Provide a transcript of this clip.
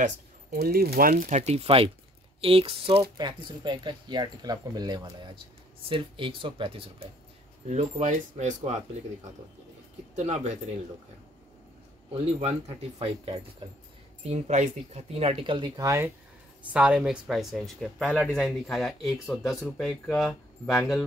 Best, only 135, 135 रुपये का ये आर्टिकल आपको मिलने वाला है आज, सिर्फ 135 रुपये। लुक वाइज मैं इसको हाथ में लेकर दिखाता हूँ, कितना बेहतरीन लुक है। ओनली 135 का आर्टिकल। तीन आर्टिकल दिखाए, सारे mix price range के। पहला डिज़ाइन दिखाया 110 रुपये का बैंगल।